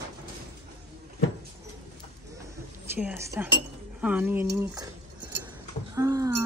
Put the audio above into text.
Ce e asta? A, nu e nimic. A,